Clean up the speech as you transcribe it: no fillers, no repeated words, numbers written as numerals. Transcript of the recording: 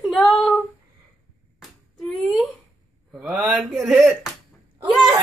No. 3. Come on, get hit. Yes!